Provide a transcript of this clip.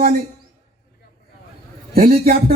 Helicopter.